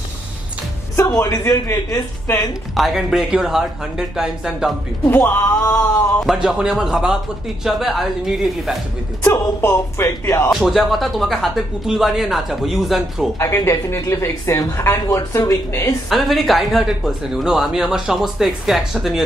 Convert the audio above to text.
So what is your greatest strength? I can break your heart 100 times and dump you. Wow! But যখনই আমার ঘাপাঘাপ করতে ইচ্ছা হবে, I will immediately patch up with you. So perfect, yeah. সোজা কথা, তোমাকে হাতের পুতুল বানিয়ে নাচাবো, use and throw. I can definitely fix him. And what's your weakness? I'm a very kind hearted person. আমি আমার সমস্ত এক্সকে একসাথে নিয়ে।